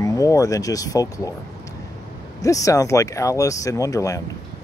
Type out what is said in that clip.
More than just folklore. This sounds like Alice in Wonderland.